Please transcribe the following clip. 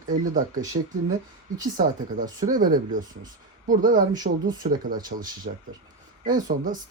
50 dakika şeklinde 2 saate kadar süre verebiliyorsunuz. Burada vermiş olduğunuz süre kadar çalışacaktır. En sonunda.